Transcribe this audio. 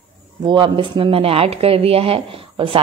वो अब इसमें मैंने ऐड कर दिया है। और साथ